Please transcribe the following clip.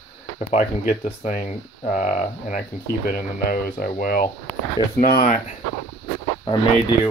If I can get this thing and I can keep it in the nose, I will. If not, I may do